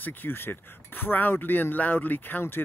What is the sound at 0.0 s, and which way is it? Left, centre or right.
Speech, left.